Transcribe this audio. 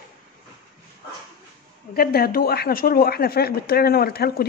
بجد هتدوقوا أحلى شوربة وأحلى فراخ بالطريقة اللي أنا وريتها لكم دي.